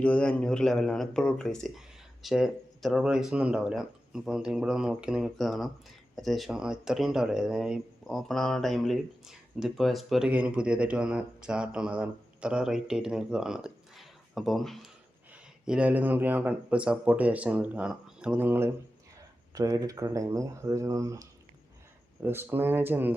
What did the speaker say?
20,500 ലെവലിലാണ് ഇപ്പോൾ പ്രൈസ്. പക്ഷേ ഇത്ര പ്രൈസൊന്നും ഉണ്ടാവില്ല. ഇപ്പോൾ ഇവിടെ നോക്കി നിങ്ങൾക്ക് കാണാം, ഏകദേശം ഇത്രയും ഉണ്ടാവില്ല. അതായത് ഓപ്പൺ ആവുന്ന ടൈമിൽ ഇതിപ്പോൾ എക്സ്പയറി കഴിഞ്ഞ് പുതിയതായിട്ട് വന്ന ചാർട്ടാണ്, അതാണ് ഇത്ര റേറ്റ് ആയിട്ട് നിങ്ങൾക്ക് കാണുന്നത്. അപ്പം ഈ ലെവലിൽ നിങ്ങൾക്ക് ഞാൻ ഇപ്പോൾ സപ്പോർട്ട് വിചാരിച്ചാൽ നിങ്ങൾക്ക് കാണാം. അപ്പോൾ നിങ്ങൾ ട്രേഡ് എടുക്കുന്ന ടൈം അത് റിസ്ക് മാനേജ്.